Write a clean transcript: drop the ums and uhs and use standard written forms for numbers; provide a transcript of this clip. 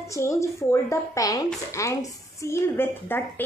Change, fold the pants and seal with the tape.